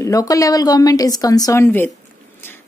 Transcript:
Local level government is concerned with.